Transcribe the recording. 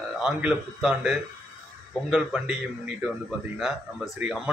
ஆங்கில புத்தாண்டு பொங்கல் பண்டிகை முன்னிட்டு வந்து பார்த்திங்கன்னா நம்ம ஸ்ரீ அம்மன்.